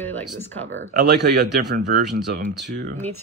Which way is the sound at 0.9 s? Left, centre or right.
Right.